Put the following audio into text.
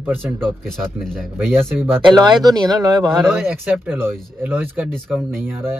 Percent of के साथ मिल जाएगा। भैया से भी बात। एलॉय तो नहीं है ना? एलॉय बाहर है। Alloy accept alloys, alloys का डिस्काउंट नहीं आ रहा है।